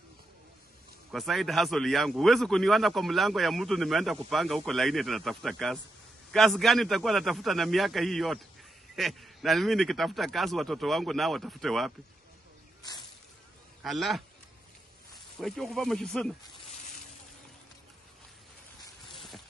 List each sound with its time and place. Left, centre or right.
1.1 s a man's voice: centre
13.8 s a man's voice: centre
15.3 s a man's voice: centre
19.0 s a sound: centre